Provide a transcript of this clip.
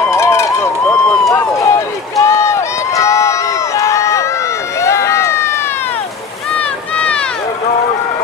Hall from Douglas Reynolds. Here goes.